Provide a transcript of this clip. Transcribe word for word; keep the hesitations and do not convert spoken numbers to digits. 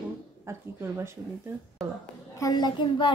আর কি করবা শুনি তো? খেলনা কিনবো।